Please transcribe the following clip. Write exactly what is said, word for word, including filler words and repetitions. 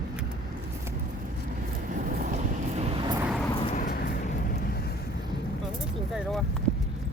มันก็กินไก่แล้ววะ